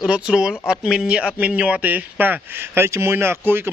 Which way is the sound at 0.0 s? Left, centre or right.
Centre.